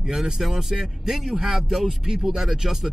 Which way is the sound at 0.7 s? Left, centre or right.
Right.